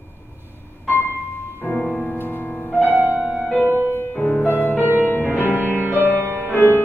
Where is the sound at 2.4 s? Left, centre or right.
Left.